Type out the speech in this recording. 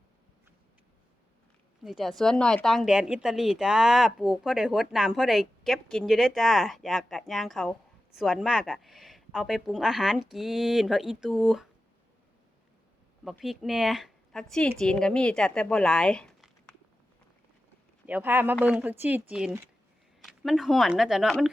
นี่จ้ะสวนน้อยต่างแดนอิตาลีจ้าปลูกพอได้รดน้ำพอได้เก็บกินอยู่เด้อจ้าอยากกะย่างเขาสวนมากอะ เอาไปปรุงอาหารกินผักอีตู บักพริกแหน่ผักชีจีนก็มีจ้ะแต่บ่หลาย เดี๋ยวพามาเบิ่งผักชีจีน มันร้อนเนาะจ้ะเนาะมัน